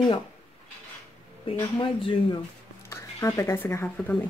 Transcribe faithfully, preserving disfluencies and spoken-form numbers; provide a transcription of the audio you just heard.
Ó. Bem arrumadinho, ó. Ah, pegar essa garrafa também.